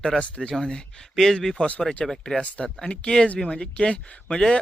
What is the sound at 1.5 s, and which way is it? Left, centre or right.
Speech, left.